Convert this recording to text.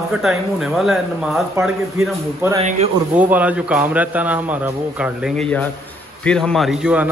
का टाइम होने वाला है, नमाज पढ़ के फिर हम ऊपर आएंगे और वो वाला जो काम रहता है ना हमारा वो कर लेंगे यार। फिर हमारी जो है ना।